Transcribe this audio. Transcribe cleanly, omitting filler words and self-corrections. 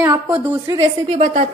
आपको दूसरी रेसिपी बताती।